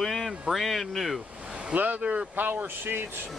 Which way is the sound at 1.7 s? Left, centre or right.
Right.